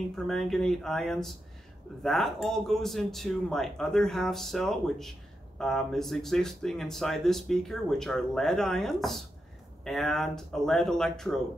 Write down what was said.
Permanganate ions. That all goes into my other half cell, which is existing inside this beaker, which are lead ions and a lead electrode.